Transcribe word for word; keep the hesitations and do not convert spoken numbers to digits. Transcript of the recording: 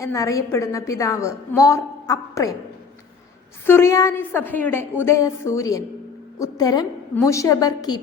എന്നറിയപ്പെടുന്ന പിതാവ് മോർ അപ്രേം. സുറിയാനി സഭയുടെ ഉദയസൂര്യൻ? ഉത്തരം മുഷബർ.